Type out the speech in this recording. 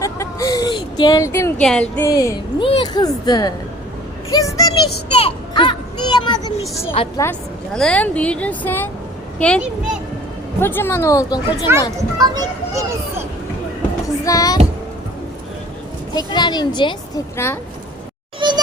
Geldim geldim. Niye kızdı? Kızdım işte. Atlayamadım işi. Atlarsın canım, büyüdün sen. Gel. Şimdi Kocaman oldun kocaman. Sanki komik gibisin. Kızlar. Tekrar ineceğiz tekrar.